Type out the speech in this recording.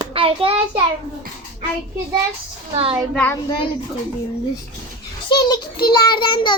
Arkadaşlar ben böyle bir çocuğumdur. Şu Hello Kitty'lerden de.